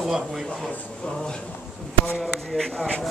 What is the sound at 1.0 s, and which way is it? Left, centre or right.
A man's voice, centre.